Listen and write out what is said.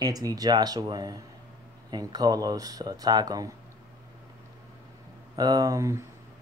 Anthony Joshua and Carlos Takam.